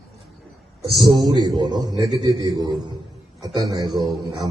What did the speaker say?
အဆိုးတွေပေါ့နော် negative တွေကိုအတတ်နိုင်ဆုံးနား